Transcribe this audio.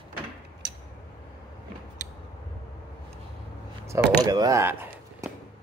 Let's have a look at that.